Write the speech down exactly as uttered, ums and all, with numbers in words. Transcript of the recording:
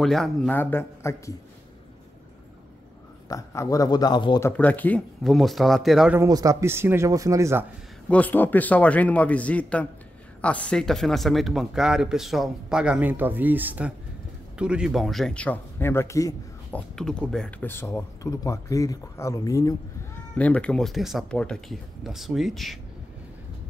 Olhar nada aqui. Tá? Agora eu vou dar a volta por aqui, vou mostrar a lateral, já vou mostrar a piscina e já vou finalizar. Gostou, pessoal? Agenda uma visita, aceita financiamento bancário, pessoal, pagamento à vista, tudo de bom, gente, ó. Lembra aqui, ó, tudo coberto, pessoal, ó, tudo com acrílico, alumínio. Lembra que eu mostrei essa porta aqui da suíte?